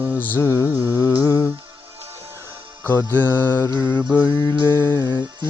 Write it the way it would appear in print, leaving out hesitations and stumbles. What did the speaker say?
Kader böyle.